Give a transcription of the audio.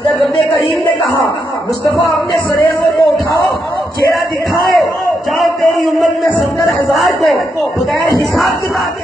रब्बे करीम ने कहा, मुस्तफ़ा अपने सरेवर को उठाओ, चेहरा दिखाओ, जाओ तेरी उम्मत में 70,000 को बगैर हिसाब किताब।